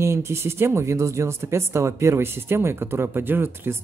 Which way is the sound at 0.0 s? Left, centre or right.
Right.